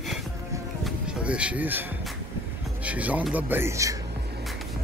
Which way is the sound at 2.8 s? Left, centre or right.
Centre.